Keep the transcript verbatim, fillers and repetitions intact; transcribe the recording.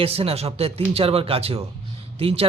এসছে না, সপ্তাহে তিন চারবার কাছেও তিন চার।